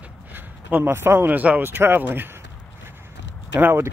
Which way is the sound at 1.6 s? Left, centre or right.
Right.